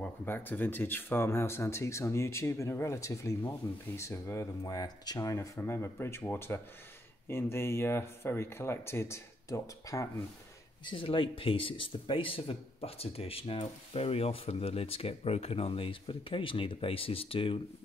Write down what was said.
Welcome back to Vintage Farmhouse Antiques on YouTube in a relatively modern piece of earthenware china from Emma Bridgewater in the very collected dot pattern. This is a late piece. It's the base of a butter dish. Now, very often the lids get broken on these, but occasionally the bases do.